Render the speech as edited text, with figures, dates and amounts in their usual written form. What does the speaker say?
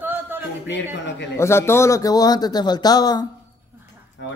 Cumplir con lo que le O sea, todo lo que vos antes te faltaba.